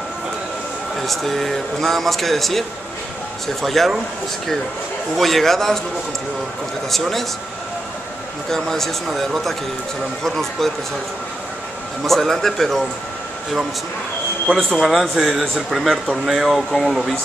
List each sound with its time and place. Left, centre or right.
0.9 s a man's voice: centre
3.6 s a man's voice: centre
5.1 s a man's voice: centre
6.9 s a man's voice: centre
8.5 s a man's voice: centre
12.1 s a man's voice: centre
14.7 s a man's voice: centre